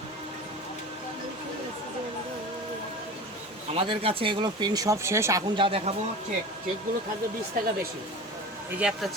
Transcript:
আমাদের কাছে এগুলো প্রিন্ট সব শেষ। এখন যা দেখাবো চেকগুলো থাকবে 20 টাকা বেশি। এই যে একটা।